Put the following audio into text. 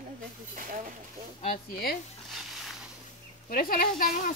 Necesitamos a todos. Así es. Por eso les estamos